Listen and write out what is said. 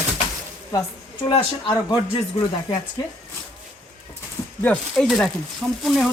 Plus চলে আসেন আরও গর্জিয়াসগুলো দেখে আজকে। ভিউয়ার্স, এই যে দেখেন সম্পূর্ণ।